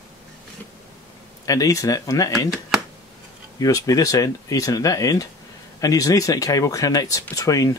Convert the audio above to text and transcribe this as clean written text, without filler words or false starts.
and Ethernet on that end, USB this end, Ethernet that end, and use an Ethernet cable to connect between